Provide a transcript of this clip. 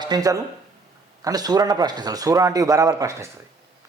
ప్రశ్నించరు, కానీ సూరన్న ప్రశ్నిస్తారు. సూరన్న అంటే బరాబర్ ప్రశ్నిస్తుంది.